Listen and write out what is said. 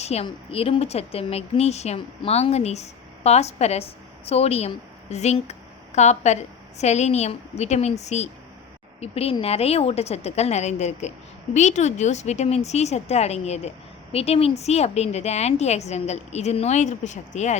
Calcium, இரும்புச்சத்து, magnesium, manganese, phosphorus, sodium, zinc, copper, selenium, vitamin C இப்படி நிறைய ஊட்டச்சத்துக்கள் நிறைந்திருக்கு. Beetroot juice vitamin C சத்து அடங்கியது. விட்டமின் சி அப்படின்றது ஆன்டி ஆக்சிடென்ட்கள். இது நோய் எதிர்ப்பு சக்தியை